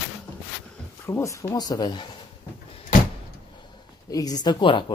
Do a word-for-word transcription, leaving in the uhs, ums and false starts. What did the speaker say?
Frumos, frumos se vede. Există cor acolo.